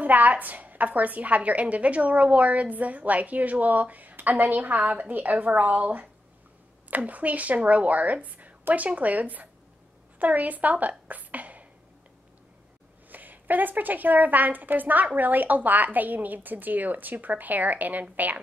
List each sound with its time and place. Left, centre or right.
0.0 s a woman's voice: right
13.1 s a woman's voice: right